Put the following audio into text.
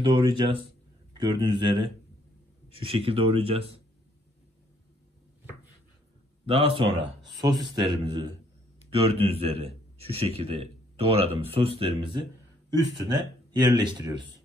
Doğrayacağız. Gördüğünüz üzere şu şekilde doğrayacağız. Daha sonra sosislerimizi gördüğünüz üzere şu şekilde doğradığımız sosislerimizi üstüne yerleştiriyoruz.